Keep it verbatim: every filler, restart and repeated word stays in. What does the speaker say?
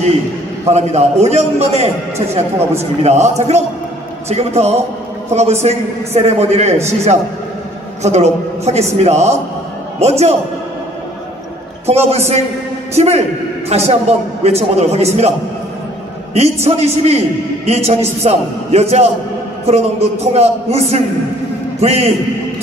바랍니다. 오 년 만에 차지한 통합 우승입니다. 자, 그럼 지금부터 통합 우승 세레머니를 시작하도록 하겠습니다. 먼저 통합 우승 팀을 다시 한번 외쳐보도록 하겠습니다. 이천이십이 이천이십삼 여자 프로농구 통합 우승 브이.